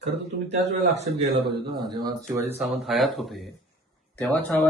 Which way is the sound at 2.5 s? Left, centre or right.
Centre.